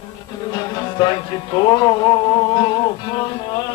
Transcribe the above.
Sanki tofana.